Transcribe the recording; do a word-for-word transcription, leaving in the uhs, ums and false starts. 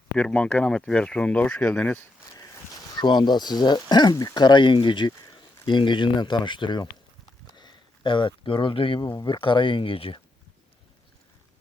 Bir Manken Ahmet versiyonunda hoş geldiniz. Şu anda size bir kara yengeci yengecinden tanıştırıyorum. Evet, görüldüğü gibi bu bir kara yengeci.